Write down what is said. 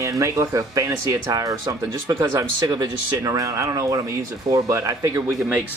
And make like a fantasy attire or something, just because I'm sick of it just sitting around. I don't know what I'm gonna use it for, but I figured we could make